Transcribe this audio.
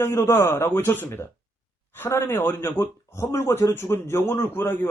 양이로다 라고 외쳤습니다. 하나님의 어린 양 곧 허물과 죄로 죽은 영혼을 구원하기